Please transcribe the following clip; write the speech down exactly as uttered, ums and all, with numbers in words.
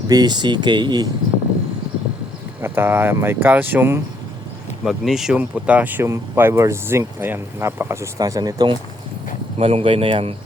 B C K E. At uh, may calcium, magnesium, potassium, fiber, zinc. Ayan, napakasustansya nitong malunggay na yan.